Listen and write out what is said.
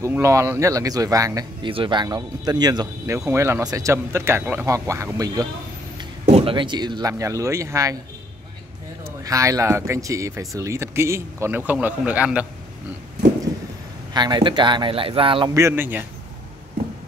Cũng lo nhất là cái ruồi vàng đấy, thì ruồi vàng nó cũng tất nhiên rồi, nếu không ấy là nó sẽ châm tất cả các loại hoa quả của mình cơ. Một là các anh chị làm nhà lưới, hai là các anh chị phải xử lý thật kỹ, còn nếu không là không được ăn đâu. Hàng này, tất cả hàng này lại ra Long Biên đấy nhỉ.